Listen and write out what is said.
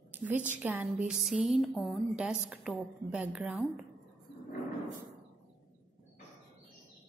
which can be seen on desktop background.